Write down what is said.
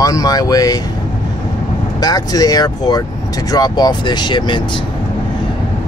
On my way back to the airport to drop off this shipment.